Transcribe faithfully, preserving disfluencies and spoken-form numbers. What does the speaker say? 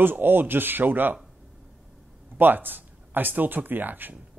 Those all just showed up. But I still took the action.